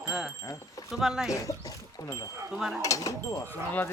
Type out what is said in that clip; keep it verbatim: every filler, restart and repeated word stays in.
हा. तुम्हाला नाही? कोणाला? तुम्हाला. दिली तो सोनाला.